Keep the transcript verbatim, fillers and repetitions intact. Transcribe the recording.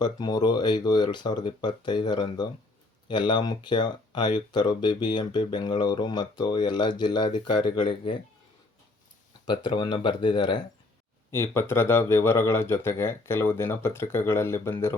ಇಪ್ಪತ್ತ್ಮೂರು ಐದು ಎರಡು ಸಾವಿರದ ಇಪ್ಪತ್ತೈದರಂದು ಎಲ್ಲ ಮುಖ್ಯ ಆಯುಕ್ತರು B B M P Bengaluru ಮತ್ತು ಎಲ್ಲ ಜಿಲ್ಲಾಧಿಕಾರಿಗಳಿಗೆ ಪತ್ರವನ್ನು ಬರೆದಿದ್ದಾರೆ. ಈ ಪತ್ರದ ವಿವರಗಳ ಜೊತೆಗೆ ಕೆಲವು ದಿನಪತ್ರಿಕೆಗಳಲ್ಲಿ ಬಂದಿರುವ.